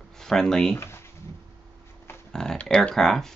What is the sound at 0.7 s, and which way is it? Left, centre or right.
Speech, left.